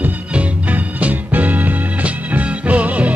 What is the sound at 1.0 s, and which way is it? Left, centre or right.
Music, right.